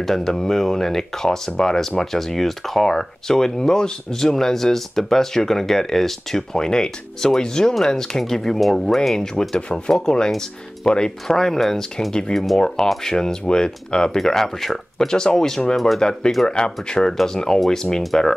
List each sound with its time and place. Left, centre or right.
0.0 s speech: centre
12.1 s speech: centre
16.0 s speech: centre